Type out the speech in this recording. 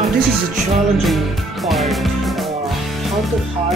This is a challenging part, how to hide.